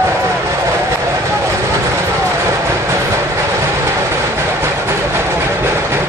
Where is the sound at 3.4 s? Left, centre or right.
Right.